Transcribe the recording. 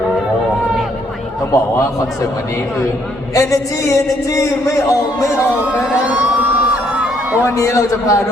ต้องบอกว่าคอนเสิร์ตวันนี้คือ Energy Energy ไม่ออกไม่ออกนะนะ เพราะวันนี้เราจะพา